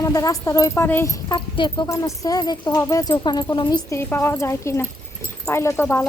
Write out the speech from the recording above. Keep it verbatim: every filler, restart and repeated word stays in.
আমাদের রাস্তার ওই পারে কাঠের দোকান আছে, দেখতে হবে যে ওখানে কোনো মিস্ত্রি পাওয়া যায় কি না, পাইলে তো ভালো।